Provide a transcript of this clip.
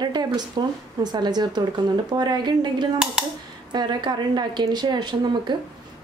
1 table spoon masala ചേർത്ത് കൊടുക്കുന്നുണ്ട്. പോരായ്ക ഉണ്ടെങ്കിൽ നമുക്ക് വേറെ കറി ഉണ്ടാക്കിയതിന് ശേഷം നമുക്ക്